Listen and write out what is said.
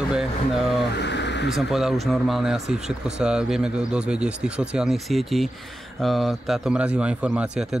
Dobe by som povedal už normálne, asi všetko sa vieme dozvedieť z tých sociálnych sietí. Táto mrazivá informácia teda.